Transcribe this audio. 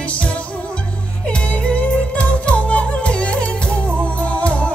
手，遇到风儿掠过。